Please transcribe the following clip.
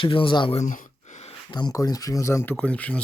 Przywiązałem. Tam koniec przywiązałem, tu koniec przywiązałem.